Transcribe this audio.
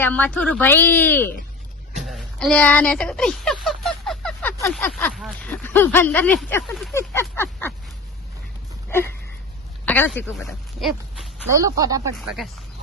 મથુર ભાઈ, અલ્યા, નેચે ઉતરી, બંદર નેચે ઉતરી. આગળ ચીકુ બધા એ લઈ લો ફટાફટ પ્રકાશ.